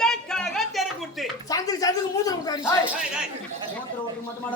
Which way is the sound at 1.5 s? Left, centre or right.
Centre.